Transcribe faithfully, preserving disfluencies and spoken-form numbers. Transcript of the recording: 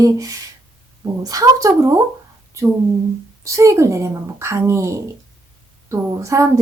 뭐 사업적으로 좀 수익을 내려면 뭐 강의 또 사람들.